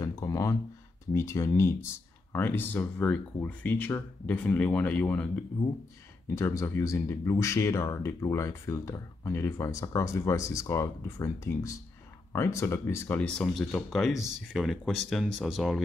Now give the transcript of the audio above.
And come on to meet your needs. All right, this is a very cool feature, definitely one that you want to do in terms of using the Blueshade or the blue light filter on your device. Across devices called different things. All right, so that basically sums it up, guys. If you have any questions, as always,